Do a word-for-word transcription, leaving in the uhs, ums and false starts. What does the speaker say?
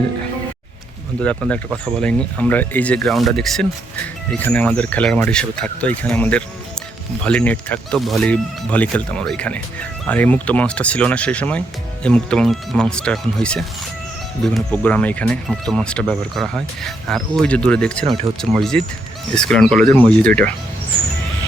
বন্ধুরা, আপনাদের একটা কথা বলাইনি, আমরা এই যে গ্রাউন্ডটা দেখছেন, এখানে আমাদের খেলার মাঠ হিসেবে থাকতো। এখানে আমাদের ভলি নেট থাকতো, ভলি ভলি খেলতাম আমরা এখানে। আর এই মুক্ত মঞ্চটা ছিল না সেই সময়, এই মুক্ত মঞ্চটা এখন হয়েছে। বিভিন্ন প্রোগ্রামে এখানে মুক্ত মঞ্চটা ব্যবহার করা হয়। আর ওই যে দূরে দেখছেন, ওইটা হচ্ছে মসজিদ, স্কুল অ্যান্ড কলেজের মসজিদ ওইটা।